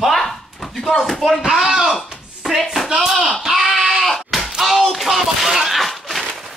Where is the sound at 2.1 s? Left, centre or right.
Centre.